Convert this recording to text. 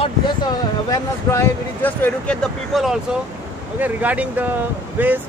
Not just awareness drive, it is just to educate the people also, okay, regarding the waste.